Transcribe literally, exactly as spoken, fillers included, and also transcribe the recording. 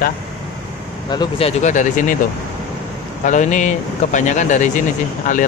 Lalu bisa juga dari sini tuh. Kalau ini kebanyakan dari sini sih alir.